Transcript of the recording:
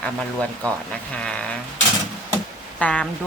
เอามารวนก่อนนะคะ ตาม